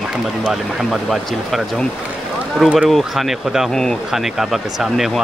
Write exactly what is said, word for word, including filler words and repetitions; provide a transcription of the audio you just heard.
मोहम्मद वाले मोहम्मद वाजिल फ़रजहुम। रूबरू खाने खुदा हूँ, खाने काबा के सामने हूँ।